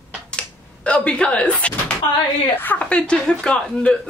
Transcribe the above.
Because I happen to have gotten